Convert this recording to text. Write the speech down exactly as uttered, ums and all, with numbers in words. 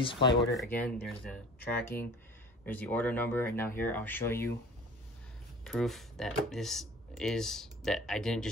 Supply order. Again, there's the tracking, there's the order number, and now here I'll show you proof that this is, that I didn't just